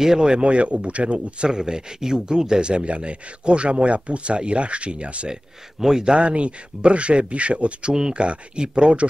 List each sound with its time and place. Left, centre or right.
0.2 s speech: right
1.5 s speech: right
5.8 s a man's voice: centre
6.0 s speech: right
7.9 s speech: right
8.2 s speech: right